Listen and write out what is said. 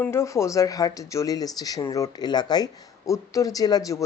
Faujdarhat Jalil station road এলাকায় উত্তর জেলা যুব।